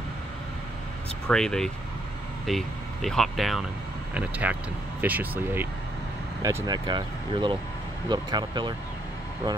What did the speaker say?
Its prey, they hopped down and attacked and viciously ate. Imagine that guy, your little caterpillar running.